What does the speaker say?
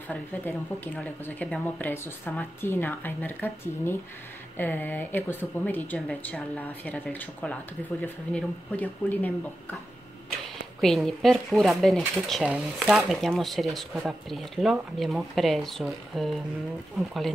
Farvi vedere un pochino le cose che abbiamo preso stamattina ai mercatini e questo pomeriggio invece alla fiera del cioccolato. Vi voglio far venire un po' di acquolina in bocca. Quindi per pura beneficenza, vediamo se riesco ad aprirlo, abbiamo preso un